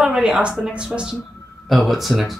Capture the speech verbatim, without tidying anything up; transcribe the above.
Already asked the next question. Oh, what's the next?